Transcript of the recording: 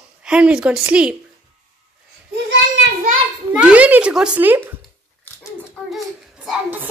Henry's going to sleep. Do you need to go to sleep?